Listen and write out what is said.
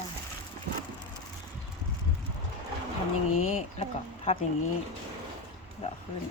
ทำอย่างนี้ แล้วก็พับอย่างนี้ แล้วขึ้น